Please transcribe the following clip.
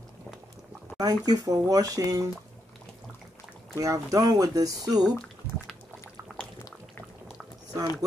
Thank you for watching. We have done with the soup. So I'm going.